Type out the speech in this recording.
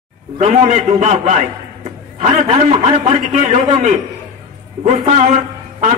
गमों में डूबा हुआ है। हर धर्म हर वर्ग के लोगों में गुस्सा और।